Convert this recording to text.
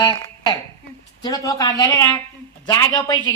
तिला तो काम झाले ना, जागेवर पैसे.